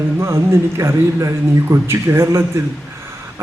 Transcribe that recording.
അന്ന് എനിക്കറിയില്ലായിരുന്നു ഈ കൊച്ചു കേരളത്തിൽ.